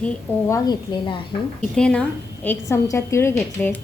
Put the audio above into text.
हे ओवा घेतलेला आहे. इथे ना 1 चमचा तीळ घेतले.